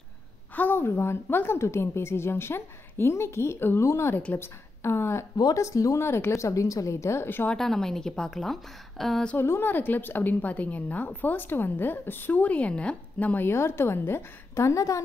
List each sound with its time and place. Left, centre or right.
0.6 s a woman's voice: left
5.5 s speech: left
6.0 s a woman's voice: left
7.5 s a woman's voice: centre
9.4 s a woman's voice: left
13.5 s a woman's voice: left
14.5 s speech: left